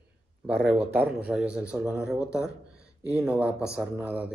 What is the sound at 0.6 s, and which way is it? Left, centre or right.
Speech, centre.